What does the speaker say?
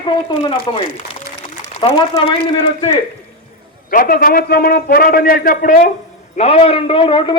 ప్రభుత్వం ఉందని అర్థమైంది. సంవత్సరం అయింది మీరు వచ్చి. గత సంవత్సరం మనం పోరాటం చేసినప్పుడు 42 రోజులు రోడ్డు.